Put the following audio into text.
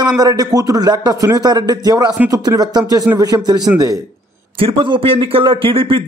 వివేకానందరెడ్డి కూతురు డాక్టర్ సునీతారెడ్డి తీవ్ర అసంతృప్తిని వ్యక్తం చేసిన విషయం తెలిసిందే. తిరుపతి ఉప ఎన్నికల్లో టీడీపీ